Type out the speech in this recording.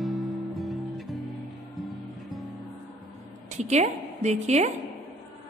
ठीक है, देखिए।